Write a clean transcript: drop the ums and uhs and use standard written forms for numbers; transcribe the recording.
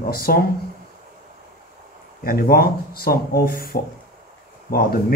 Some يعني بعض، some of بعض.